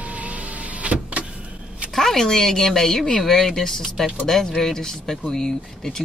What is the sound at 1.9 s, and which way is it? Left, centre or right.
Speech, centre.